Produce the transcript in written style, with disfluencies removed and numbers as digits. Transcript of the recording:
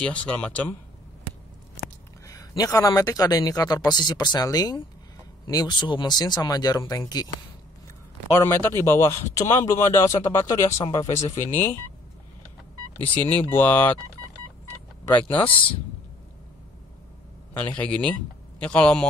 Ya segala macam. Ini karena matic ada indikator posisi persneling. Ini suhu mesin sama jarum tangki. Odometer di bawah. Cuma belum ada option temperatur ya sampai facelift ini. Di sini buat brightness. Nah, ini kayak gini. Ini kalau mau